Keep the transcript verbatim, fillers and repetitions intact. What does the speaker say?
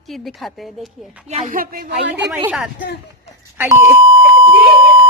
चीज दिखाते हैं, देखिए। यहाँ पे आइए हमारे साथ आइए।